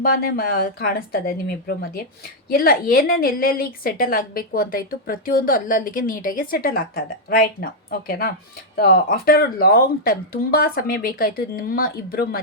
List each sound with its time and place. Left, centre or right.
0.0 s a woman's voice: left